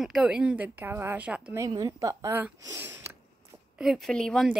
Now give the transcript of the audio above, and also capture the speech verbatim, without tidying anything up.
Go in the garage at the moment, but uh, hopefully one day.